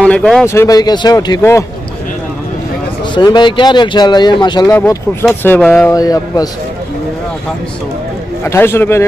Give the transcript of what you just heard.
अस्सलाम सही भाई, कैसे हो? ठीक हो? सही भाई, क्या रेट चल रही है? माशाल्लाह बहुत खूबसूरत सेब आया हुआ है आपके पास। 2800 रुपये।